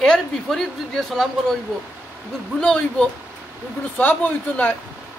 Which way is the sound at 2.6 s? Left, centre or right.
Centre.